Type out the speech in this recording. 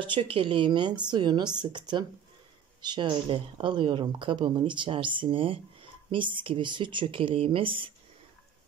Çökeleğimin suyunu sıktım. Şöyle alıyorum kabımın içerisine. Mis gibi süt çökeleğimiz.